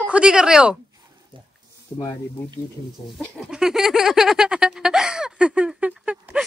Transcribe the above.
खुद ही कर रहे हो? तुम्हारी बुद्धि ठीक हो।